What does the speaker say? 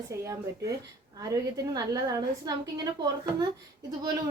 ചെയ്യാൻ പറ്റുമേ. ആരോഗ്യത്തിന് നല്ലതാണ്. പക്ഷെ നമുക്കിങ്ങനെ പുറത്തുനിന്ന് ഇതുപോലെ.